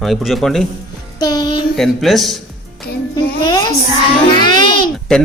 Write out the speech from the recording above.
ఇప్పుడు చెప్పండి. 10. 10 plus 10 plus 9. 10.